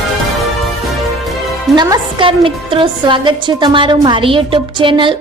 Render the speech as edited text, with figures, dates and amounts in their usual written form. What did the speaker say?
નમસ્કાર મિત્રો, સ્વાગત છે તમારું મારી યુટ્યુબ ચેનલ.